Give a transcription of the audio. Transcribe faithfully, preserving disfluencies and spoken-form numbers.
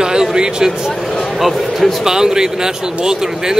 Regions of transboundary international water and energy.